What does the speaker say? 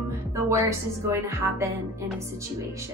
The worst is going to happen in a situation.